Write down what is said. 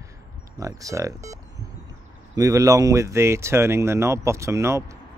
Like so. Move along with the turning the knob, bottom knob.